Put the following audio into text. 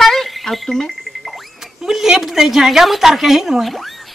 ଆଉ ତୁମେ? ମୁଇଁ ଲିଫ୍ଟ ଦେଇଛେଁ ଆଜ୍ଞା, ମୁଇଁ ତାର କେହି ନୁହେଁ।